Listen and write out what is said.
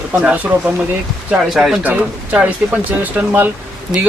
1500 रोपामध्ये 40 ते 40 ते 45 टन माल निघ.